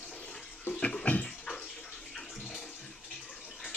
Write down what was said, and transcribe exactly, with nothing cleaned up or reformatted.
(no speech)